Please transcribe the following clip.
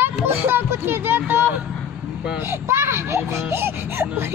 Aku takut dia jatuh. 4, 5, 6.